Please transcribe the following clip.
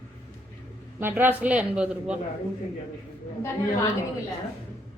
மெட்ராஸில் 80 ரூபா. வாங்குவீங்கல்ல?